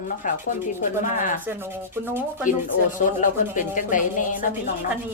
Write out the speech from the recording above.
เนาะค่ะ คนที่เพิ่นมา กินโอสถแล้วเพิ่นเป็นจังใดแน่เนาะพี่น้องเนาะ